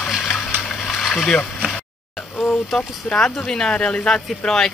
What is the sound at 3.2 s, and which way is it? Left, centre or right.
Speech, centre.